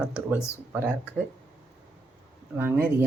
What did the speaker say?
துருவல் சூப்பராக இருக்குது. வாங்க, இது.